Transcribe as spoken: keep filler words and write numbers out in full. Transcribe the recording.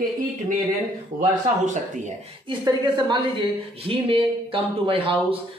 It may rain, वर्षा हो सकती है। इस तरीके से मान लीजिए he may come to my house।